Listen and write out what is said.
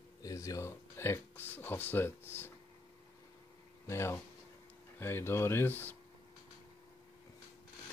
Is your X offsets. Now, how you do it is,